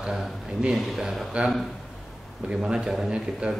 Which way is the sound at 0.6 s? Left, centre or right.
Centre.